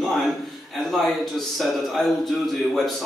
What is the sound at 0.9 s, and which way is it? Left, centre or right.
A man's voice, centre.